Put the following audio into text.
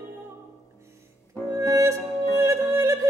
Che esulta il